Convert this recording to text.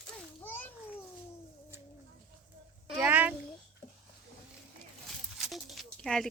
Gel. Geldik.